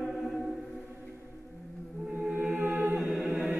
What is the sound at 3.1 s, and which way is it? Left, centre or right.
Music, right.